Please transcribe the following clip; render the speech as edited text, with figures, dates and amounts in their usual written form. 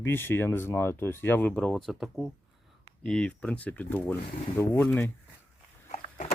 Більше я не знаю. Тобто я вибрав оце таку і, в принципі, довольний. Довольний.